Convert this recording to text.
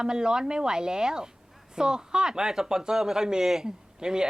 มันร้อนไม่ไหวแล้ว So hot. ไม่สปอนเซอร์ไม่ค่อยมี ไม่มี